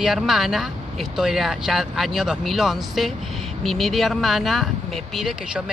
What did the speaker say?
Hermana, esto era ya año 2011, mi media hermana me pide que yo me